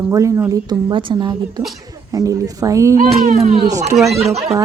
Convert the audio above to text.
ರಂಗೋಲಿ ನೋಡಿ ತುಂಬ ಚೆನ್ನಾಗಿತ್ತು. ಆ್ಯಂಡ್ ಇಲ್ಲಿ ಫೈನಲಿ ನಮ್ಗೆ ಇಷ್ಟವಾಗಿರೋ.